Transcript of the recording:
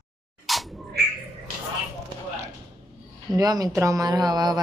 જો મિત્રો, અમારે હવા.